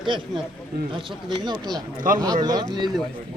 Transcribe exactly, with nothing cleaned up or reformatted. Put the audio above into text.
చేస్తున్నారు. ఆ సుక్క దిగిన ఒకట్లా నీళ్ళు.